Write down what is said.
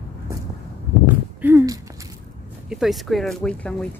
Ito squirrel. Wait lang, wait.